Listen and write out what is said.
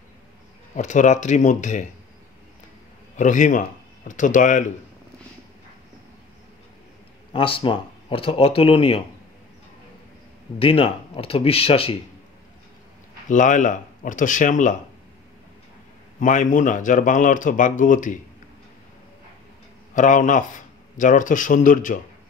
অর্থ রাত্রি মধ্যে। রহিমা অর্থ দয়ালু। আসমা অর্থ অতুলনীয়। দিনা অর্থ বিশ্বাসী। লায়লা অর্থ শ্যামলা। মাইমুনা যার বাংলা অর্থ ভাগ্যবতী। রাওনাফ যার অর্থ সৌন্দর্য।